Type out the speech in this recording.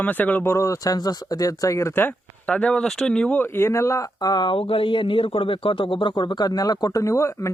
ಸಮಸ್ಯೆಗಳು ಬರೋ ಚಾನ್ಸಸ್ ಅತಿ ಹೆಚ್ಚಾಗಿರುತ್ತೆ. ಸಾಧ್ಯವಾದಷ್ಟು ನೀವು ಏನೆಲ್ಲ ಅವುಗಳಿಗೆ ನೀರು ಕೊಡಬೇಕು ಅಥವಾ ಗೊಬ್ಬರ ಕೊಡಬೇಕು, ಅದನ್ನೆಲ್ಲ ಕೊಟ್ಟು ನೀವು.